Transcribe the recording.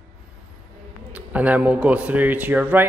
And then we'll go through to your right